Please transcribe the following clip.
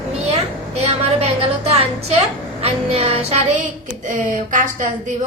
মিয়া এ আমার ব্যাঙ্গালোতে আনছে, আন্না সারি কাজ টাজ দিব।